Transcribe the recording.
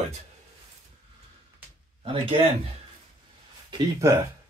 And again, keeper.